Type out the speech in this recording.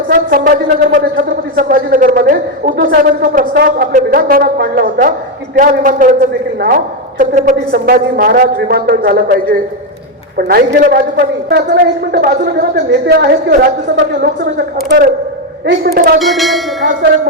तसंच संभाजीनगरमध्ये, छत्रपती संभाजीनगरमध्ये उद्धव साहेबांनी तो प्रस्ताव आपल्या विधान भवनात मांडला होता की त्या विमानतळाचं देखील नाव छत्रपती संभाजी महाराज विमानतळ झालं पाहिजे. पण नाही केलं भाजपाने. चला, एक मिनिट बाजूला ठेवा, ते नेते आहेत किंवा राज्यसभा किंवा लोकसभेचे खासदार आहेत. एक मिनिट बाजूला ठेवा, खासदार आहेत.